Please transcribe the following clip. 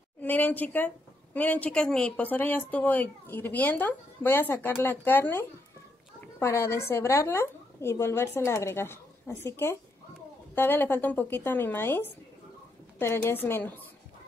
Miren, chicas, mi pozole ya estuvo hirviendo. Voy a sacar la carne para deshebrarla y volvérsela a agregar. Así que todavía le falta un poquito a mi maíz, pero ya es menos.